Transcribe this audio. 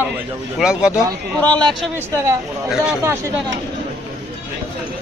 Coral কত? Coral 120 টাকা, এটা আছে 80 টাকা।